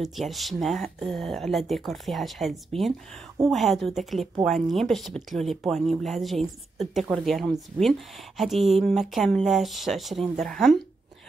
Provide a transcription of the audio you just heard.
ديال الشماع على ديكور فيها شحال زوين. وهادو داك les poignées باش تبدلوا les poignées ولا هذا جايين الديكور ديالهم زوين. هذه ما كاملاش 20 درهم.